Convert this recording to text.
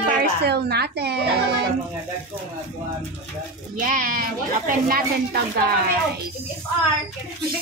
Parcel natin. Yan. I-open natin to, guys.